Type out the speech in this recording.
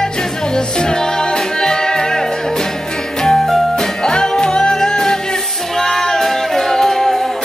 Edges of the sun there. I wanna get swallowed up.